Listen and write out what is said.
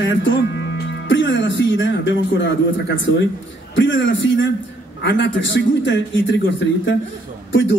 Prima della fine, abbiamo ancora due o tre canzoni. Prima della fine andate, seguite i Trick or Treat, poi dopo.